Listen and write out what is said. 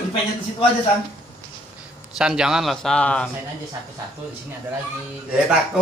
Dipenyet di situ aja, San. San, janganlah, San. Sisain aja satu-satu, di sini ada lagi. Ya takut.